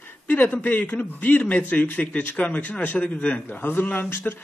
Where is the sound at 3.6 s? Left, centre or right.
Left.